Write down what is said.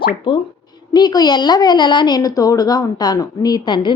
చెప్పు. నీకు ఎల్లవేళలా నేను తోడుగా ఉంటాను. నీ తండ్రి.